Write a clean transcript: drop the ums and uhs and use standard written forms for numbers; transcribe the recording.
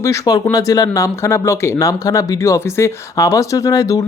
পরগনা জেলার নামখানা ব্লকে নামখানা বিডিও অফিসে আবাস যোজনায়।